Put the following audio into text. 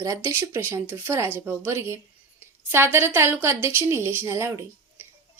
नगराध्यक्ष प्रशांत उर्फ राजाभाऊ बर्गे, सातारा तालुका अध्यक्ष निलेश नलावडे.